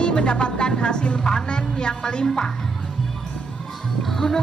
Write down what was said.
Mendapatkan hasil panen yang melimpah. Gunung.